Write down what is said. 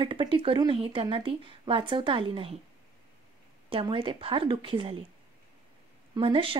खटपटी करूनही त्यांना ती वाचवता आली नाही. त्यामुळे ते फार दुःखी झाले.